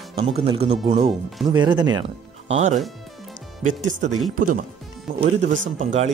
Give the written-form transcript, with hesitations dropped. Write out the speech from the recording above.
നമുക്ക് നൽകുന്ന ഗുണവും ഒന്ന് വേറെ തന്നെയാണ്. 6, വ്യത്യസ്തതയിൽ പുതുമ. ഒരു ദിവസം പങ്കാളി.